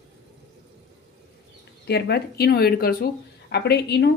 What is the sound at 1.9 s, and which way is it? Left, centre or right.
A woman's voice, left.